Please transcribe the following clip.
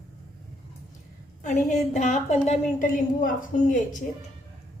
आणि हे 10-15 मिनटं लिंबू वाफवून घ्यायचे.